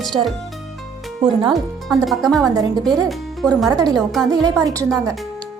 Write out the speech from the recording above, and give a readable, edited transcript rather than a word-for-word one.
ஒரு நாள் அந்த பக்கமா வந்த 2 பேரு ஒரு மரத்தடியில உட்காந்து இளைப்பாறிட்டு இருந்தாங்க.